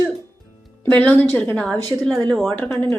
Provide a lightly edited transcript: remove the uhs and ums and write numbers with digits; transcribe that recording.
വെള്ളമൊന്നും ചേർക്കേണ്ട ആവശ്യത്തിൽ അതിൽ വാട്ടർ കണ്ടന്റ്.